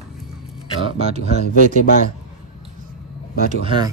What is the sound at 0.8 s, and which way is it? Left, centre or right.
Speech, centre.